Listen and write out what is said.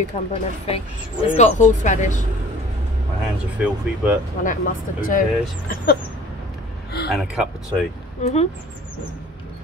Cucumber and everything. It's got horseradish. My hands are filthy, but run out of mustard too. who cares? And a cup of tea.